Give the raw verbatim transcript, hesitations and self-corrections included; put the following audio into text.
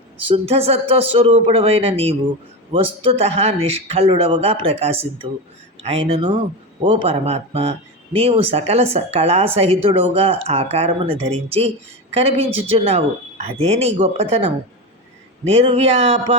శుద్ధ సత్వస్వరూపుడవైన నీవు వస్తుతః నిష్కలుడవుగా ప్రకాశింతువు. అయినను ఓ పరమాత్మ, నీవు సకల కళాసహితుడుగా ఆకారమును ధరించి కనిపించుచున్నావు. అదే నీ గొప్పతనము. నిర్వ్యాప.